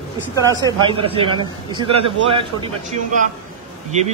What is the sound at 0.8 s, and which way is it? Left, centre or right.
A man's voice, centre.